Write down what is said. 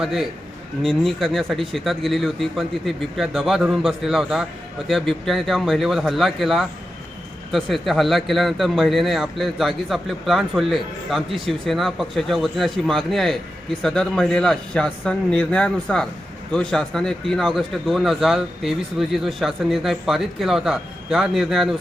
मध्ये निंदणी करण्यासाठी शेतात गेलेली होती, पण तिथे बिबट्या दबा धरून बसलेला होता व त्या बिबट्याने त्या महिलेवर हल्ला केला. तसेच त्या हल्ला केल्यानंतर महिलेने आपले जागीच आपले प्राण सोडले. तर आमची शिवसेना पक्षाच्या वतीने अशी मागणी आहे की सदर महिलेला शासन निर्णयानुसार, जो शासनाने 3 ऑगस्ट 2023 रोजी जो शासन निर्णय पारित केला होता, त्या निर्णयानुसार.